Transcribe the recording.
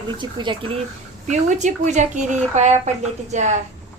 पूजा केली, पिऊची पूजा केली, पाया पडले तिच्या.